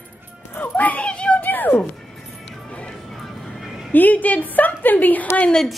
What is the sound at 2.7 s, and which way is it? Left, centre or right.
Music, left.